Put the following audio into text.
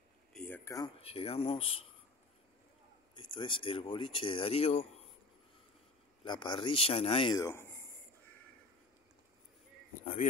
Y acá llegamos. Esto es el boliche de Darío, la parrilla en Haedo. Había